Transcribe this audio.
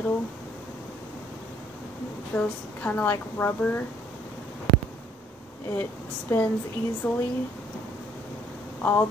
It feels kind of like rubber. It spins easily. All